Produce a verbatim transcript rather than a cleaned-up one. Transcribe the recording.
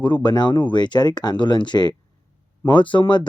ગુરુ બનાવવાનું વૈચારિક આંદોલન છે. મહોત્સવમાં.